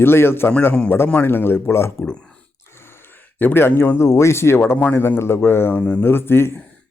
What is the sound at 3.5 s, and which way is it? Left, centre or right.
Speech, left.